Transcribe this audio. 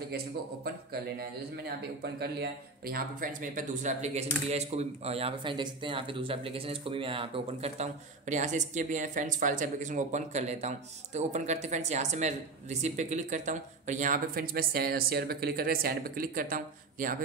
Application को open कर लेना है। जैसे मैंने यहाँ पे ओपन कर लिया है और यहाँ पे फ्रेंड्स मेरे पे दूसरा एप्लीकेशन भी है, इसको भी यहाँ पे फ्रेंड्स देख सकते हैं, यहाँ पे दूसरा एप्लीकेशन है, इसको भी मैं यहाँ पे ओपन करता हूँ। और यहाँ से इसके भी है friends files application को ओपन कर लेता हूँ। तो ओपन करते फ्रेंड्स यहाँ से मैं रिसीव पे क्लिक करता हूँ और यहाँ पे फ्रेंड्स मैं शेयर पे क्लिक करके सेंड पे क्लिक करता हूँ। यहाँ पे।